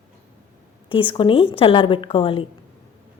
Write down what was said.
తీసుకొని చల్లారబెట్టుకోవాలి.